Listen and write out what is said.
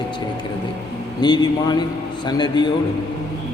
எச்சரிக்கிறது. நீதிமானின் சன்னதியோடு.